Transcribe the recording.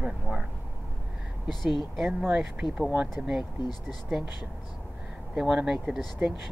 Were. You see, in life, people want to make these distinctions. They want to make the distinction.